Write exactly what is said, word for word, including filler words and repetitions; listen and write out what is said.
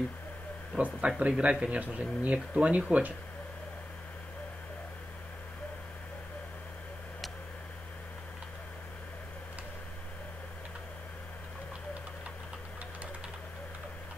Просто так проиграть, конечно же, никто не хочет.